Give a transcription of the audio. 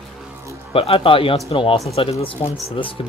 But I thought, you know, it's been a while since I did this one, so this could